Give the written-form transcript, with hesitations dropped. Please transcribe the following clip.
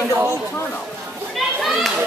The blue tunnel.